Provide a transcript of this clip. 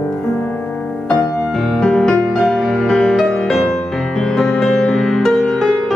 (no speech)